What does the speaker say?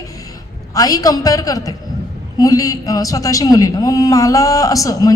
आई compare करते मुली स्वतःशी मुलीला. मग मला असं म्हणजे.